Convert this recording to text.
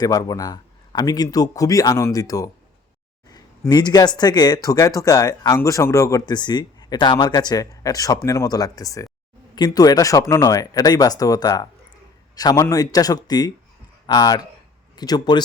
পারবো না। আমি কিন্তু খুবই আনন্দিত। নিজ গাছ থেকে থোকায় থোকায় আঙ্গুর সংগ্রহ করতেছি, এটা আমার কাছে একটা স্বপ্নের মতো লাগতেছে। কিন্তু এটা স্বপ্ন নয়, এটাই বাস্তবতা। সামান্য ইচ্ছাশক্তি আর কিছু।